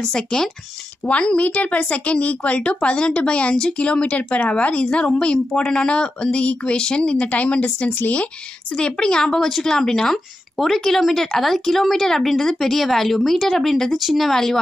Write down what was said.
Second. 1 meter per second equal to 18/5 kilometer per hour. இதுதான் ரொம்ப இம்பார்ட்டண்டான வந்து ஈக்குவேஷன் இந்த டைம் அண்ட் டிஸ்டன்ஸ்லேயே. ஸோ இதை எப்படி ஞாபகம் வச்சுக்கலாம் அப்படின்னா, ஒரு கிலோமீட்டர், அதாவது கிலோமீட்டர் அப்படின்றது பெரிய வேல்யூ, மீட்டர் அப்படின்றது சின்ன வேல்யூ.